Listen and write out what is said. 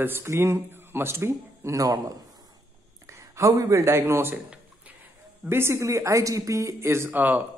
The spleen must be normal. How we will diagnose it? Basically, ITP is a